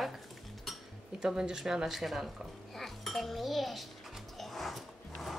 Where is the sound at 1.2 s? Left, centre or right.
Centre.